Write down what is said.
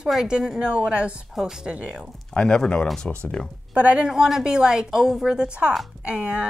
Where I didn't know what I was supposed to do. I never know what I'm supposed to do. But I didn't want to be like over the top and